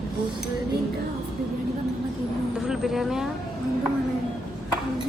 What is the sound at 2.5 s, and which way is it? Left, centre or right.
Speech, centre.